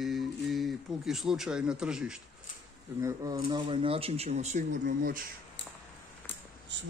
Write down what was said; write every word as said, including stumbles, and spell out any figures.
i puki slučaj na tržištu. Na ovaj način ćemo sigurno moći.